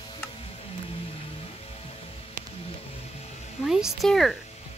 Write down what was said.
Why is there...